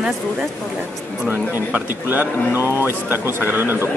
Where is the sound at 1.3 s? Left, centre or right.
Right.